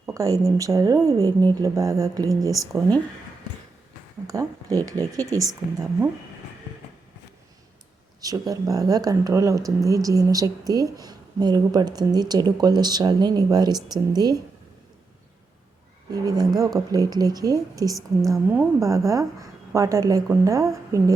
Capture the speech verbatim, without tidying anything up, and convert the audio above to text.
ఒక ఐదు నిమిషాలు వేడి నీటిలో బాగా క్లీన్ చేసుకొని ఒక ప్లేట్లోకి తీసుకుందాము. షుగర్ బాగా కంట్రోల్ అవుతుంది, జీర్ణశక్తి మెరుగుపడుతుంది, చెడు కొలెస్ట్రాల్ని నివారిస్తుంది. ఈ విధంగా ఒక ప్లేట్లోకి తీసుకుందాము. బాగా వాటర్ లేకుండా పిండి.